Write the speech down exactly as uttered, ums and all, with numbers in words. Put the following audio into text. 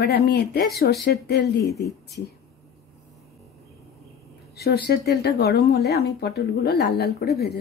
এবার আমি এতে সর্ষের তেল দিয়ে দিচ্ছি। সর্ষের তেলটা গরম হলে আমি পটলগুলো লাল লাল করে ভেজে।